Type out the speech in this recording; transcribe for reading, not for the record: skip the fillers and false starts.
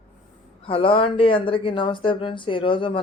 Hello అండి, అందరికీ నమస్తే ఫ్రెండ్స్. ఈరోజు.